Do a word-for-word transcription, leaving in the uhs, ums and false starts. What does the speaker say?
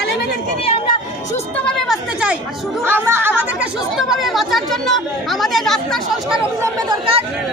ছেলেমেয়েদেরকে নিয়ে আমরা সুস্থভাবে বাঁচতে চাই। আমরা আমাদেরকে সুস্থভাবে বাঁচার জন্য আমাদের রাস্তার সংস্কার অবিলম্বে দরকার।